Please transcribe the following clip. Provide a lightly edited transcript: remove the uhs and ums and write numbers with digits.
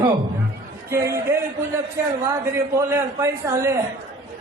કે ઈ દેવી પૂજક છે ને વાઘરી બોલે ને પૈસા લે.